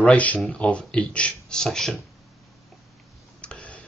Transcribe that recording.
Duration of each session.